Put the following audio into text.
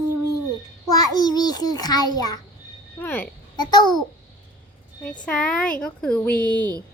ว่า EV คือใครอ่ะ ไม่ แล้วตู้ ไม่ใช่ก็คือ V.